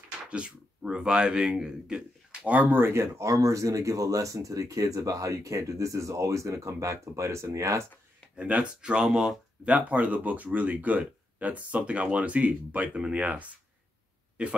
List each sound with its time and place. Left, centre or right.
0.3 s speech: centre
2.8 s speech: right
8.4 s speech: right
9.7 s speech: right